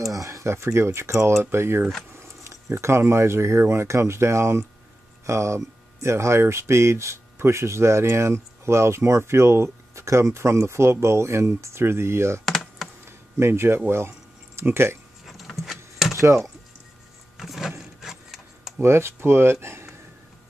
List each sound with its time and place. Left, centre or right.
0.1 s speech: right
12.4 s computer keyboard: centre
13.0 s a sound: right
13.8 s speech: right
15.2 s vehicle: centre
15.7 s a sound: centre
16.2 s speech: right
17.4 s a sound: centre
18.8 s speech: right